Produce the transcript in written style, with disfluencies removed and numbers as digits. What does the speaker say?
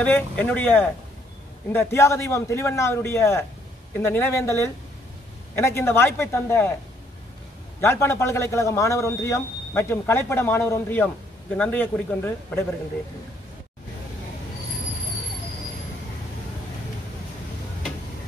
எனவே என்னுடைய இந்த தியாக தெய்வம் தெளிவண்ணாவினுடைய இந்த நினைவேந்தலில் எனக்கு இந்த வாய்ப்பை தந்த யாழ்ப்பாண பல்கலைக்கழக மாணவர் ஒன்றியம் மற்றும் கலைப்பட மாணவர் ஒன்றியம் நன்றியை கூறிக்கொண்டு விடைபெறுகின்றேன்.